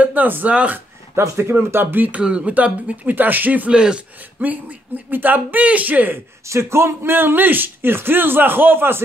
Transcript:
יעדע זאך דארפסטו קומען מיט א ביטול, מיט א שפלות, מיט א בושה, ס'קומט מיר נישט, איך פיר זיך אויף אז.